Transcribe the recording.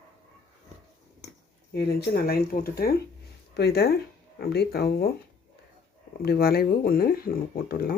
7 inch நான் line போட்டுட்டேன். இப்போ இதை அப்படியே கவ்வோம், அப்படி வளைவு ஒன்று நம்ம போட்டுடலாம்.